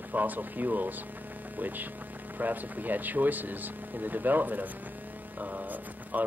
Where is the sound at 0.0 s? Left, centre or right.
Right.